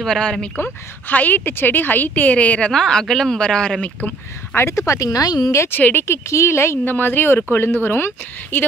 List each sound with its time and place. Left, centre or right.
0.0 s speech: centre
0.6 s speech: left
2.7 s speech: centre
4.6 s speech: left
5.5 s speech: left
5.8 s speech: left
6.3 s speech: left
6.8 s speech: left